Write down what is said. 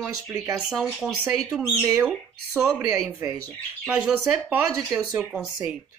Uma explicação, um conceito meu sobre a inveja. Mas você pode ter o seu conceito.